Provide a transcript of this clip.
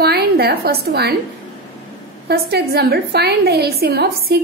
Find the first one. First example, find the LCM of 6,